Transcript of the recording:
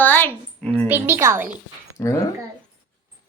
పిండి కావాలి. ఆ?